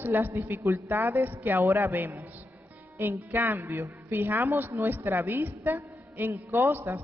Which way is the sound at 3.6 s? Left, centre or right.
Right.